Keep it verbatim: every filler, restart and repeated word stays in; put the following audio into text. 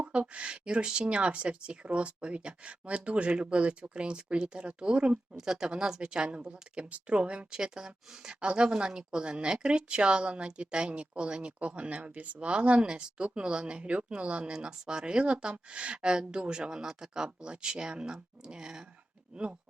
І розчинявся в цих розповідях. Ми дуже любили цю українську літературу, зате вона, звичайно, була таким строгим вчителем, але вона ніколи не кричала на дітей, ніколи нікого не обізвала, не стукнула, не грюкнула, не насварила там. Е, Дуже вона така була чемна. Е, Ну,